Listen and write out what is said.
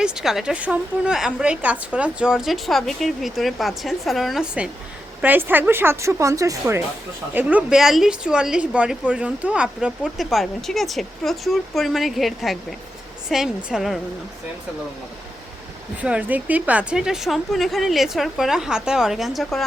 কালারটা সম্পূর্ণ এমব্রয়ডারি কাজ করা, জর্জেট ফ্যাব্রিকের ভিতরে পাচ্ছেন। সালোয়ার সেম প্রাইস থাকবে 750 করে। এগুলো 42-44 বডি পর্যন্ত আপনারা পড়তে পারবেন, ঠিক আছে? প্রচুর পরিমাণে ঘের থাকবে। সেম সালোয়ার। সেম সালোয়ার। দেখতেই পাচ্ছেন, এটা সম্পূর্ণ এখানে লেচার করা, হাতায় অর্গানজা করা।